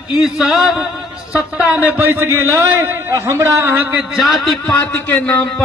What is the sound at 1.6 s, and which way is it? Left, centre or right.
A man's voice, centre.